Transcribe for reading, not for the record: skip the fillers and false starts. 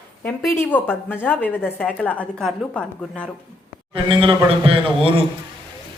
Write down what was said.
MPDO Padmaja, వివిధ శాఖల అధికారులు పాల్గొన్నారు. పెండింగ్లో పడిపోయిన ఊరు.